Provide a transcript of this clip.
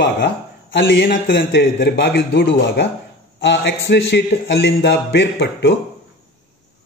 ಅಲ್ಲಿ ಏನಾಗ್ತದೆ ಅಂತ ಹೇಳಿದರೆ, ಬಾಗಿಲು ದೂಡುವಾಗ ಆ x ray sheet ಅಲ್ಲಿಂದ ಬೇರ್ಪಟ್ಟು.